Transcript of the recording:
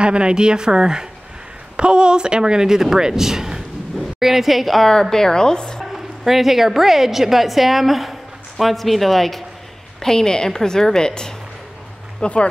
I have an idea for poles, and we're going to do the bridge. We're going to take our barrels. We're going to take our bridge, but Sam wants me to paint it and preserve it before it